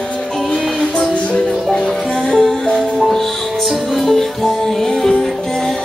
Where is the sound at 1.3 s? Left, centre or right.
Centre.